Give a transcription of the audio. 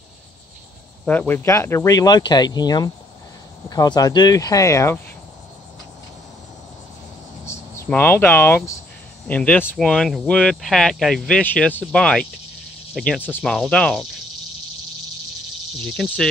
But we've got to relocate him because I do have small dogs, and this one would pack a vicious bite against a small dog. As you can see,